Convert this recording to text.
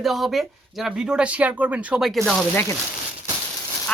দেওয়া হবে, যারা ভিডিওটা শেয়ার করবেন সবাইকে দেওয়া হবে। দেখেন।